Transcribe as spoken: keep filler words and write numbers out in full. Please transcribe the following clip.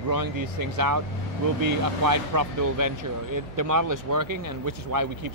Growing these things out will be a quite profitable venture. It, the model is working, and which is why we keep.